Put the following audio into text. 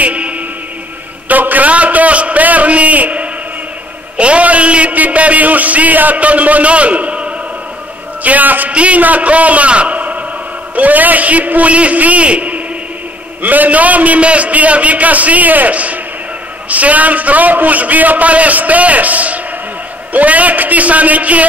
Το κράτος παίρνει όλη την περιουσία των μονών και αυτήν ακόμα που έχει πουληθεί με νόμιμες διαδικασίες σε ανθρώπους βιοπαλαιστές που έκτισαν εκεί.